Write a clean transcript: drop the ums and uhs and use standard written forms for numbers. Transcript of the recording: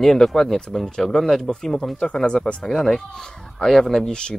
Nie wiem dokładnie, co będziecie oglądać, bo filmów mam trochę na zapas nagranych, a ja w najbliższych